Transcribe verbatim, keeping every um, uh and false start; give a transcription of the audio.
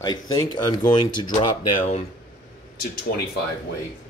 I think I'm going to drop down to twenty-five weight.